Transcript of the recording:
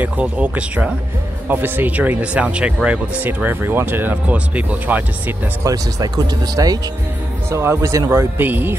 Called Orchestra. Obviously during the sound check we were able to sit wherever we wanted, and of course people tried to sit as close as they could to the stage. So I was in row B.